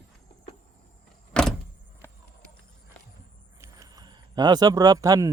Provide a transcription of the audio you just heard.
สำหรับท่าน